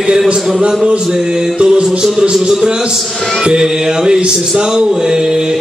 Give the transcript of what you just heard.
Queremos acordarnos de todos vosotros y vosotras que habéis estado.